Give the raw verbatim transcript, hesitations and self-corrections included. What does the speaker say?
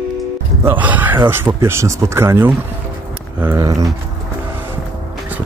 No, ja już po pierwszym spotkaniu. E,